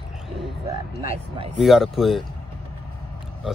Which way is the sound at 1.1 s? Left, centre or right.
Centre.